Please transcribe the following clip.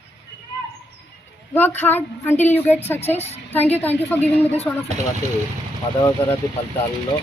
Work hard until you get success. Thank you, thank you for giving me this wonderful. అటువంటి 10వ తరగతి ఫలితాలలో.